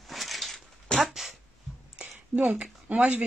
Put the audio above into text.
Hop. Donc, moi, je vais